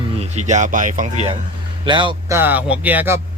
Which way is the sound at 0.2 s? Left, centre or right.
Right.